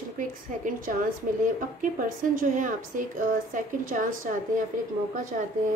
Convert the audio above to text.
को एक second chance मिले। आपके पर्सन जो है आपसे एक सेकंड चांस चाहते हैं या फिर एक मौका चाहते हैं।